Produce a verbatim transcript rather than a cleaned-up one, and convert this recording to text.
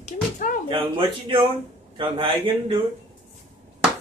Give me time. Tell them what you're doing. Tell them how you're gonna do it.